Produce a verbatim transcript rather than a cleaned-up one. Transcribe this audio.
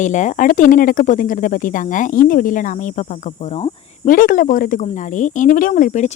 அடுத்து என்ன நடக்க போகுதுங்கிறத பற்றி தாங்க இந்த வீடியோவில் நாம இப்போ பார்க்க போகிறோம். வீடியோக்குள்ளே போகிறதுக்கு முன்னாடி இந்த வீடியோ உங்களுக்கு பிடிச்சி.